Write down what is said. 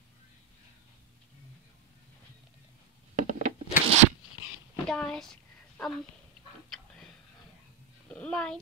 Guys, my